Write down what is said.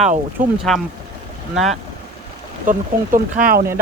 าวชุ่มฉ่ำนะ ต้นคงต้นข้าวเนี่ย